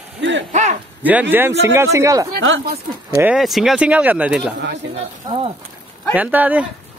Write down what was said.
Jain Jain single single, ఏ single single కదా దీంట్లో. ఎంత అది?